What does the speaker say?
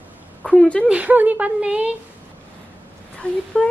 공주님 옷 입었네. 저 예뻐.